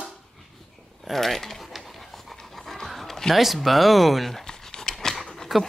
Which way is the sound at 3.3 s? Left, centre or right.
Centre.